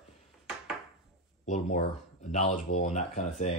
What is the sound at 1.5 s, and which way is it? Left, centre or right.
Speech, left.